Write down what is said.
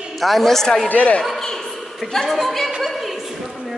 I missed how you did it. Cookies. Let's go get cookies.